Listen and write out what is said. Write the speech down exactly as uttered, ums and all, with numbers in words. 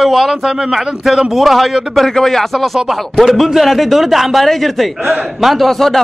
Waalan tahay may macdanteedan buuraha iyo barrigaba yaacsan la soo baxdo. War Puntland hadday dawladda cambaaray jirtay, maanta waa soo dhaaf.